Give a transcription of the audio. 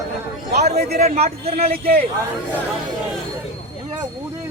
பார்வை திறன் மாற்றுத்திறனாளிக்கு.